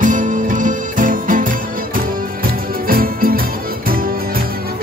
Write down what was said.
(no speech)